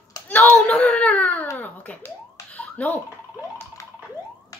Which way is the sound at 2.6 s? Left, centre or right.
Centre.